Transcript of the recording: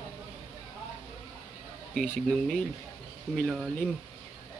Kisig ng male. Umilalim.